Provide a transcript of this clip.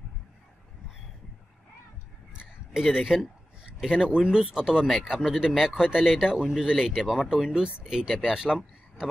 এই যে দেখেন এখানে উইন্ডোজ অথবা ম্যাক, আপনার যদি ম্যাক হয় তাহলে এটা, উইন্ডোজ হলে এই ট্যাব, আমারটা উইন্ডোজ, এই ট্যাবে আসলাম। তারপর।